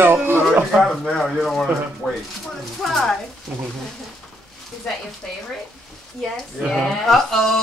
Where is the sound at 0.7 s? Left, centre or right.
Centre.